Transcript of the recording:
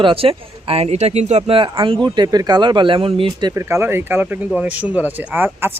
আছে। অ্যান্ড এটা কিন্তু আপনার আঙ্গুর টাইপের কালার বা লেমন মিন্ট টাইপের কালার, এই কালারটা কিন্তু অনেক সুন্দর আছে। আর আজকে।